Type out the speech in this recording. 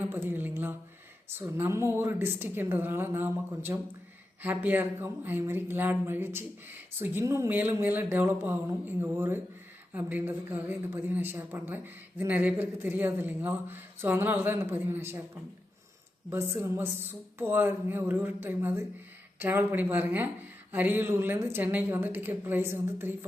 பதிவு இல்லைங்களா? ஸோ நம்ம ஊர் டிஸ்ட்ரிக்ன்றதுனால நாம் கொஞ்சம் ஹாப்பியாக இருக்கோம். I am very glad, மகிழ்ச்சி. ஸோ இன்னும் மேலும் மேலும் டெவலப் ஆகணும் எங்கள் ஊர் அப்படின்றதுக்காக இந்த பதிவை நான் ஷேர் பண்ணுறேன். இது நிறைய பேருக்கு தெரியாது இல்லைங்களா? ஸோ அதனால தான் இந்த பதிவை நான் ஷேர் பண்ணுறேன். பஸ்ஸு ரொம்ப சூப்பராக இருக்குங்க. ஒரே ஒரு டைம் அது ட்ராவல் பண்ணி பாருங்கள். அரியலூர்லேருந்து சென்னைக்கு வந்து டிக்கெட் ப்ரைஸ் வந்து 3.